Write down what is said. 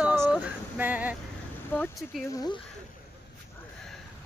तो मैं पहुंच चुकी हूँ।